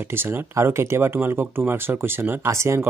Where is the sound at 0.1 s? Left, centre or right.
Right.